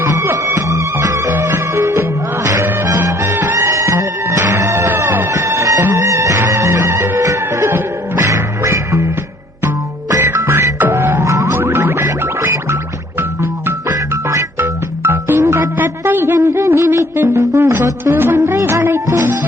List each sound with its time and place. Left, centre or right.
0.1 s music: right
1.3 s music: right
3.7 s music: right
7.2 s music: right
8.6 s music: right
10.2 s music: right
13.1 s organ: right
14.6 s music: right